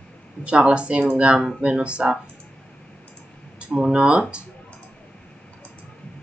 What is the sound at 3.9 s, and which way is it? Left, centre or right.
Speech, right.